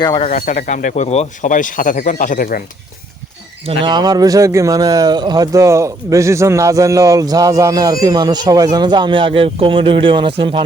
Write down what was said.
আমার রাস্তাটা কামটা করবো, সবাই সাথে থাকবেন, পাশে থাকবেন। না, আমার বিষয় কি মানে হয়তো বেশি জন না জানলেও যা জানে আর কি মানুষ সবাই জানে যে আমি আগে কমেডি ভিডিও বানাচ্ছিলাম।